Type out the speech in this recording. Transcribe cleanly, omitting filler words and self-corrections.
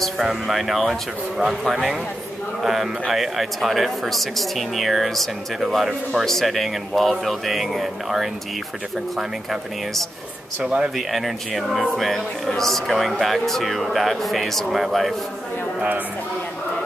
From my knowledge of rock climbing. I taught it for 16 years and did a lot of course setting and wall building and R&D for different climbing companies. So a lot of the energy and movement is going back to that phase of my life.